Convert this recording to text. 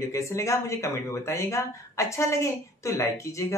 कैसे लगा मुझे कमेंट में बताइएगा, अच्छा लगे तो लाइक कीजिएगा।